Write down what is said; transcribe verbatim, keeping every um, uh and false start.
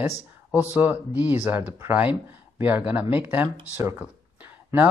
S. Also, these are the prime. We are gonna make them circle. Now.